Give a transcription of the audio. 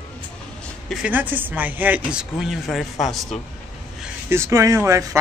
If you notice, my hair is growing very fast though. It's growing very fast.